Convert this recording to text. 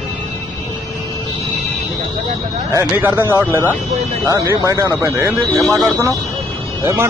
నీకు అర్థం కావట్లేదా? నీకు మైండ్ ఏమైనా పోయిందా? ఏంది ఏం మాట్లాడుతున్నావు? ఏం?